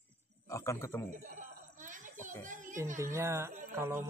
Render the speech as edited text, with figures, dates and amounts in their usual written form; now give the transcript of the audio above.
Akan ketemu. Oke. Intinya kalau